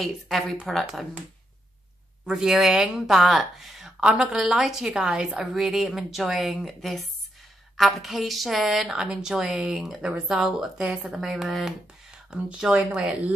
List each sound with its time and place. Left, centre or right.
0.0 s speech: centre
2.2 s speech: centre